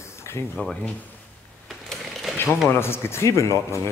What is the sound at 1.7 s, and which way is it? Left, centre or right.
Sewing machine, centre.